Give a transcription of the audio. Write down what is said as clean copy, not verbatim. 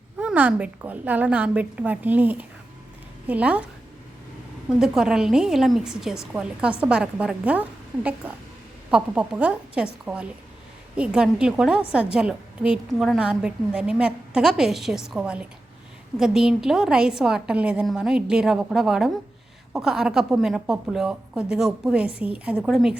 నానబెట్టుకోవాలి. అలా నానబెట్టిన వాటిని ఇలా ముందు కొర్రల్ని ఇలా మిక్సీ చేసుకోవాలి. కాస్త బరక బరకగా అంటే పప్పు పప్పుగా చేసుకోవాలి. ఈ గంటలు కూడా సజ్జలు వీటిని కూడా నానబెట్టిన దాన్ని మెత్తగా పేస్ట్ చేసుకోవాలి. ఇంకా దీంట్లో రైస్ వాడటం లేదని మనం ఇడ్లీ రవ్వ కూడా వాడడం. ఒక అరకప్పు మినపప్పులో కొద్దిగా ఉప్పు వేసి అది కూడా మిక్సీ.